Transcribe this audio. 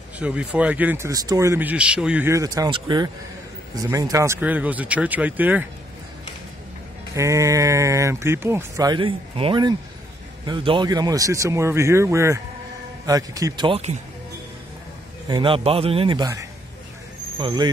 So before I get into the story, let me just show you here the town square. There's the main town square that goes to church right there. And people, Friday morning, another dog, and I'm going to sit somewhere over here where I can keep talking and not bothering anybody. Well,